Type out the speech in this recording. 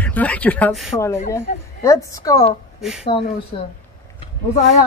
Nima kulasiz aka? Tichqoq, Ehson o'sha. O'zi.